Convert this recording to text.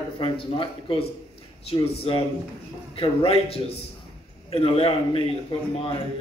Microphone tonight because she was courageous in allowing me to put my